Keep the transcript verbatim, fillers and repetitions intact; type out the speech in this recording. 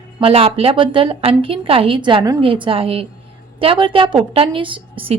मला आपल्याबद्दल आणखीन काही जाणून घ्यायचं आहे. त्यावर त्या पोपटांनी.